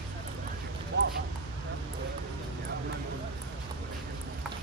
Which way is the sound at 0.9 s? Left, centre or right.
Right.